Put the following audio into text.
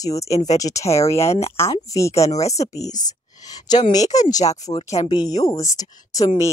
In vegetarian and vegan recipes. Jamaican jackfruit can be used to make